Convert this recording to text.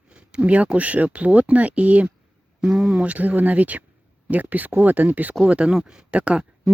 М'якуш плотна і, ну, можливо, навіть як пісковата, не пісковата, ну, така.